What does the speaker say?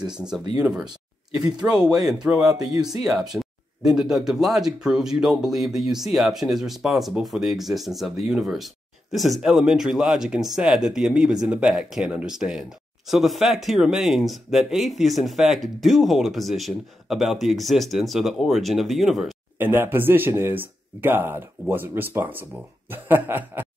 Existence of the universe. If you throw away and throw out the UC option, then deductive logic proves you don't believe the UC option is responsible for the existence of the universe. This is elementary logic and sad that the amoebas in the back can't understand. So the fact here remains that atheists in fact do hold a position about the existence or the origin of the universe. And that position is God wasn't responsible.